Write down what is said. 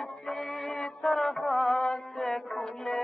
इसी तरह से खुले।